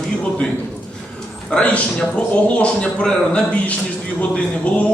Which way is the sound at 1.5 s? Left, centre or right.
Centre.